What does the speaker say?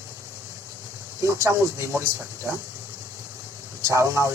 3 চামচ দিই মরিচ ফাঁকিটা, ঝাল না।